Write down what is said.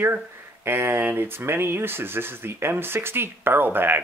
Here, and its many uses. This is the M60 barrel bag.